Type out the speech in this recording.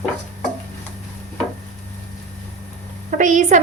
അപ്പോൾ ഈ